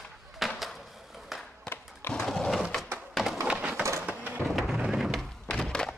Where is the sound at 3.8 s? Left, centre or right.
Right.